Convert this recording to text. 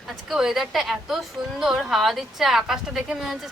আজকে ওয়েদারটা এত সুন্দর, হাওয়া দিচ্ছে, আকাশটা দেখে মনে হচ্ছে।